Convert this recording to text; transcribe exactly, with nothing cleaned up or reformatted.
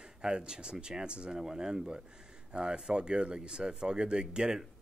Had ch- some chances and it went in, but uh, it felt good, like you said, it felt good to get it.